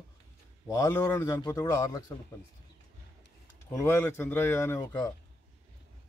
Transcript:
వాళ్ళు ఎవరైనా చనిపోతే కూడా 6 లక్షల రూపాయలు ఇస్తారు. కొలువాయల చంద్రయ్య అనే ఒక